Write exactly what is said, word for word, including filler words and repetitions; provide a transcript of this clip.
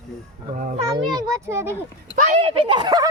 আমি একবার ছুঁয়ে দেখি।